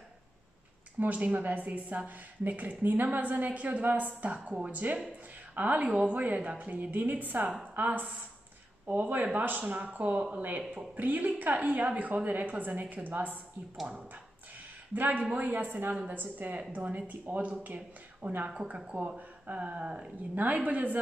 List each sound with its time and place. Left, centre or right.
0.9 s a woman's voice: right
15.0 s a woman's voice: right